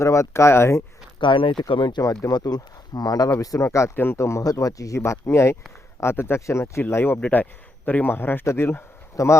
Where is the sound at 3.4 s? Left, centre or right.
Left.